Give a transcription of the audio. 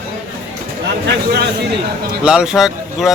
লাল শাক জোড়া।